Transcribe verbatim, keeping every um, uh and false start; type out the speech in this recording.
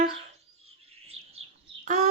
А.